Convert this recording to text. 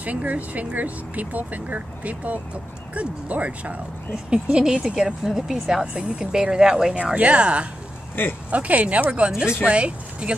Fingers, fingers, people, finger, people. Oh, good Lord, child. You need to get another piece out so you can bait her that way now. Yeah. Hey. Okay, now we're going this way to get.